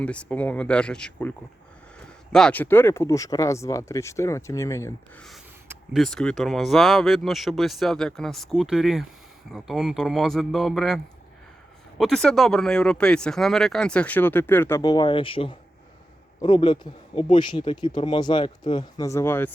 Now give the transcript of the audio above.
Десь, по-моєму, держить кульку. Да, 4 подушка, раз, два, три, чотири, но тем не менее. Дискові тормоза, видно, що блистять, як на скутері. Зато він тормозить добре. От і все добре на європейцях. На американцях ще дотепер та буває, що роблять обичні такі тормоза, як то називаються.